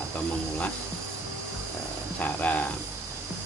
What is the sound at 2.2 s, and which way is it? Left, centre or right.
Music, left.